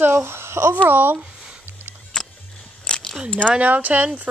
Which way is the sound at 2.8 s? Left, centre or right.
Centre.